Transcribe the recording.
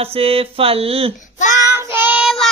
से फल।